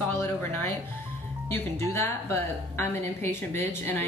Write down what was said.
Solid overnight. You can do that, but I'm an impatient bitch and I